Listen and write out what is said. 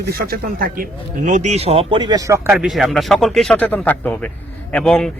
যদি সচেতন থাকি, নদী সহ পরিবেশ রক্ষার বিষয়ে আমরা সকলকেই সচেতন থাকতে হবে এবং।